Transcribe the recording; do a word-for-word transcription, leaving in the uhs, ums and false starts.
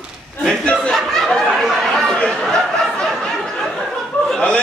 Nechte se. Ale